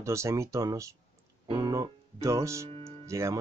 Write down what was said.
Dos semitonos, 1, 2, llegamos.